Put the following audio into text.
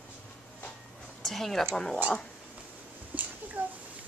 To hang it up on the wall.